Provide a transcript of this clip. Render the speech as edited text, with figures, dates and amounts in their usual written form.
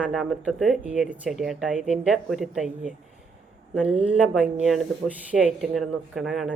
നാലാമത്തത് ഈ ഒരു ചെടിയാട്ടാ. ഇതിന്റെ ഒരു തയ്യ് നല്ല ഭംഗിയാണ്. ഇത് ബുഷിയായിട്ട് ഇങ്ങനെ നിൽക്കണ കാണാൻ.